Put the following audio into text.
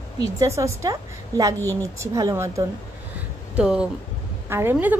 Pizza সসটা লাগিয়ে নিচ্ছি ভালো মতন। তো আর এমনি তো।